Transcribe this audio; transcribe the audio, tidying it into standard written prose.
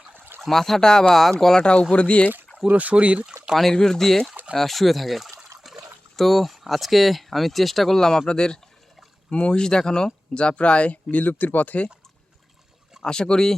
মাথাটা বা গলাটা উপরে দিয়ে পুরো শরীর পানির ভিতর দিয়ে শুয়ে থাকে। তো আজকে আমি চেষ্টা করলাম আপনাদের মহিষ দেখানো, যা প্রায় বিলুপ্তির পথে। আশা করি।